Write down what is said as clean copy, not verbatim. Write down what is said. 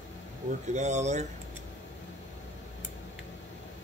Work it out of there.